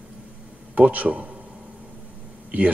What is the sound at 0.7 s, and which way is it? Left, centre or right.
Speech, right.